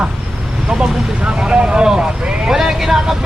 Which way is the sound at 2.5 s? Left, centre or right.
Centre.